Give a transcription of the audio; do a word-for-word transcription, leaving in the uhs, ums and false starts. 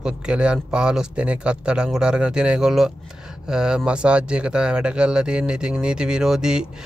පුද්ගලයන් පහළොස් දෙනෙක් අත්අඩංගුවට අරගෙන තියෙන. ඒගොල්ලෝ මසාජ් එක තමයි වැඩ කරලා තියෙන්නේ. ඉතින් නීති විරෝධී.